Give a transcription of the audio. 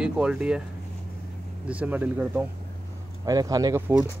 ये क्वालिटी है जिसे मैं डील करता हूँ। और इन्हें खाने का फूड।